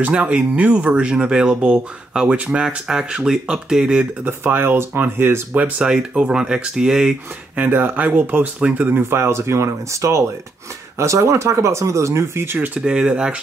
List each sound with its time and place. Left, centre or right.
0.0 s speech: right
2.6 s speech: centre
4.2 s speech: right
5.8 s speech: right
7.5 s speech: right
8.5 s speech: right
8.8 s speech: right
11.0 s speech: right
12.5 s speech: right
12.8 s speech: centre